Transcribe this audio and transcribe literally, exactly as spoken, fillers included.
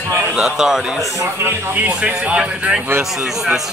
The authorities versus this.